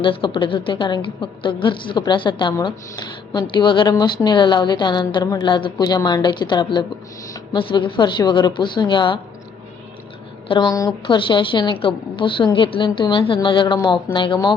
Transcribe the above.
कपडे धुते, कारण की फक्त घरचेच कपडे असतात त्यामुळं. मग ती वगैरे मशनीला लावली. त्यानंतर म्हटलं आज पूजा मांडायची, तर आपलं मस्तपैकी फरशी वगैरे पुसून घ्यावा. तर मग फरशी अशी नाही का पुसून घेतली आणि तुम्ही म्हणसाल माझ्याकडं मॉप नाही का, मॉप.